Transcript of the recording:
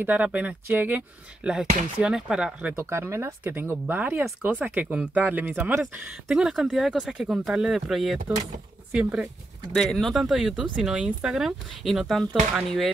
Quitar apenas llegue las extensiones para retocármelas, que tengo varias cosas que contarle, mis amores. Tengo una cantidad de cosas que contarle de proyectos siempre, de no tanto YouTube, sino Instagram, y no tanto a nivel.